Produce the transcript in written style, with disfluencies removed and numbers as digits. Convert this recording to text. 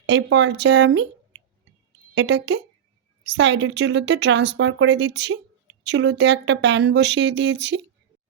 এই পর্যায়ে আমি এটাকে সাইডের চুলোতে ট্রান্সফার করে দিচ্ছি। চুলোতে একটা প্যান বসিয়ে দিয়েছি।